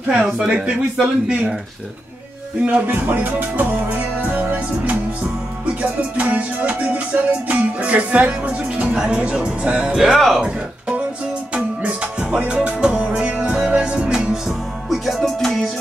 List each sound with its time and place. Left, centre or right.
0.4 s speech: centre
2.6 s music: right
9.9 s speech: centre
11.5 s music: right
14.9 s music: centre